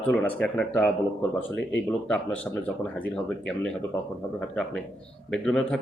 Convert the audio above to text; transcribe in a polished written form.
চলুন আজকে এখন একটা ব্লগ করবো। আসলে এই ব্লগটা আপনার সামনে যখন হাজির হবে, কেমনে হবে, কখন হবে, হয়তো আপনি বেডরুমেও।